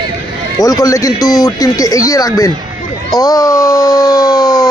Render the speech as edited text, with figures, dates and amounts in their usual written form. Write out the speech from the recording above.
গোল করলে কিন্তু টিমকে এগিয়ে রাখবেন। ও।